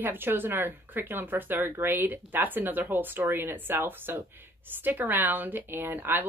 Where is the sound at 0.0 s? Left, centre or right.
Right.